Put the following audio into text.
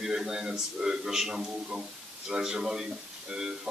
Mirek Najnert z Grażyną Bułką zrealizowali.